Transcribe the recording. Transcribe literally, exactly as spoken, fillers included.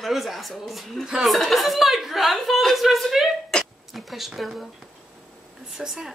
Those assholes. Oh. This is my grandfather's recipe. You pushed Bilbo. That's so sad.